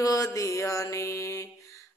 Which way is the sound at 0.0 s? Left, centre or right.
Left.